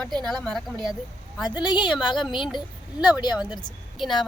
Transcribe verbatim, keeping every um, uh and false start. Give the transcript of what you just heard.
மட்டும் என்னால் மறக்க முடியாது. அதுலேயும் என் மகன் மீண்டு நல்லபடியாக வந்துருச்சு. நான்.